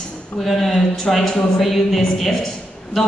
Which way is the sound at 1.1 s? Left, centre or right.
Centre.